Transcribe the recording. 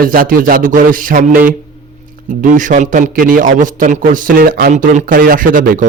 জাতীয় জাদুঘরের সামনে দুই সন্তানকে নিয়ে অবস্থান করছিলেন আন্দোলনকারী রাশেদা বেগম।